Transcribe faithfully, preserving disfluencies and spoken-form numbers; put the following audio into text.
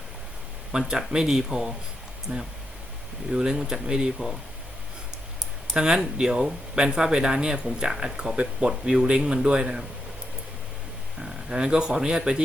มันจัดไม่ดีพอนะครับ view range มันจัดไม่ดีพอ ถ้างั้นเดี๋ยวแปลนฝ้าเพดานเนี่ยผมจะขอไปปลด view range มันด้วยนะครับ อ่าดังนั้นก็ขออนุญาตไปที่